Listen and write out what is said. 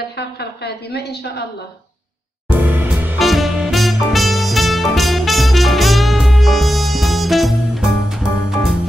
الحلقة القادمة إن شاء الله.